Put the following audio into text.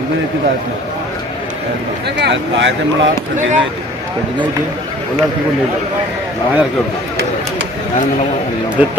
താഴത്തെ നമ്മളാ ഷെഡിനായിട്ട് ഒരാൾക്ക് കൊണ്ടുപോയില്ല, ഞാൻ ഇറക്കി കൊടുത്തു. ഞാൻ നിങ്ങളെ. ഇത്.